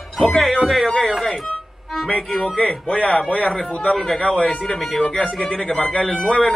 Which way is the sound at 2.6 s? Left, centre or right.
Left.